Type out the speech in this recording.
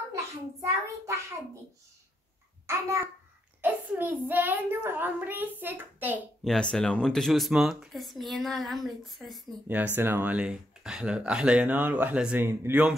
رح نساوي تحدي. أنا اسمي زين وعمري 6. يا سلام، وأنت شو اسمك؟ اسمي ينال، عمري 9 سنين. يا سلام عليك، أحلى أحلى ينال وأحلى زين. اليوم.